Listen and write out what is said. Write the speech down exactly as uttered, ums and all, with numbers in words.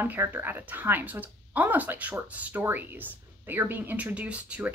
Character at a time. So it's almost like short stories that you're being introduced to a